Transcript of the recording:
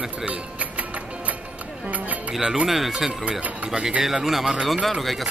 Una estrella. Y la luna en el centro, mira. Y para que quede la luna más redonda, lo que hay que hacer.